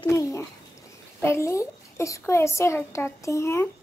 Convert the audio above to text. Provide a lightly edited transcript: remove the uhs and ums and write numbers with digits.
नहीं है। पहले इसको ऐसे हटाते हैं।